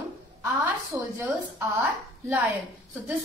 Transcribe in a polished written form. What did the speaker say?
Our soldiers are lion. So this